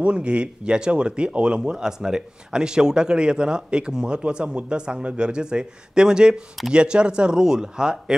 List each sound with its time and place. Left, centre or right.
0.0 s speech: right